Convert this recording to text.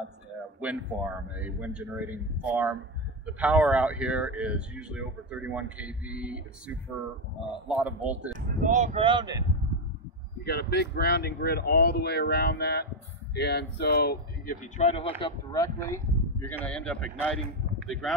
A wind farm, a wind generating farm. The power out here is usually over 31 kV, it's super, lot of voltage. This is all grounded. You got a big grounding grid all the way around that. And so if you try to hook up directly, you're going to end up igniting the ground.